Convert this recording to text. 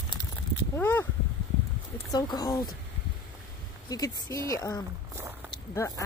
Oh, it's so cold. You could see the